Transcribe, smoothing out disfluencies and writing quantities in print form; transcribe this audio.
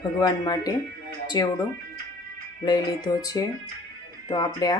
ભગવાન માટે ચેવડો લઈ લીધો છે. તો આપણે આ